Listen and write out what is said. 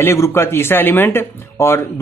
पहले ग्रुप का तीसरा एलिमेंट और।